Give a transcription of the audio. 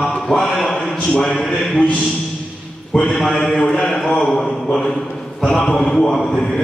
Wale wananchi waendelee kuishi kwenye maeneo yale ambayo TANAPA walikuwa wametengeneza.